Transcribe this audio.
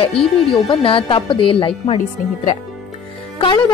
ಈ ವಿಡಿಯೋವನ್ನ ತಪ್ಪದೇ ಲೈಕ್ ಮಾಡಿ ಸ್ನೇಹಿತರೆ. ಕಳೆದ